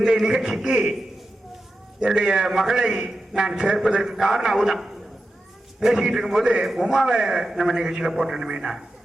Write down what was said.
இந்த நிகழ்ச்சிக்கு என்னுடைய மகளை நான் சேர்ப்பதற்கு காரணம் அவதான். பேசிக்கிட்டு இருக்கும்போது உமாவை நம்ம நிகழ்ச்சியில் போட்டணுமே. நான்.